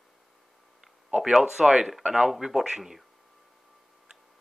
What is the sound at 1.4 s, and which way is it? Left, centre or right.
Speech, centre.